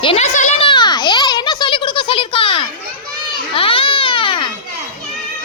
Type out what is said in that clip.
என்ன சொல்லணும்? என்ன சொல்லி கொடுக்க சொல்லிருக்கான்? ஆ.